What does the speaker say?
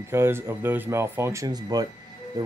Because of those malfunctions, but the